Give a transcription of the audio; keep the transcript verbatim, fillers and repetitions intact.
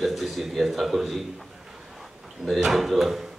Justice Shri T S Thakur ji, मेरे मित्रवर।